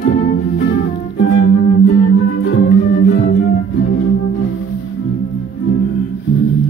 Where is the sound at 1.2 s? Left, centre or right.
Left.